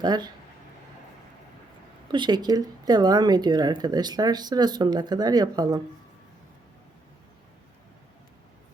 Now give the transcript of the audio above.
Bu şekil devam ediyor arkadaşlar. Sıra sonuna kadar yapalım.